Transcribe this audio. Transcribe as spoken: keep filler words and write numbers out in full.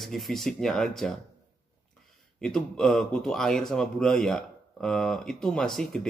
Segi fisiknya aja itu uh, kutu air sama burayak uh, itu masih gede.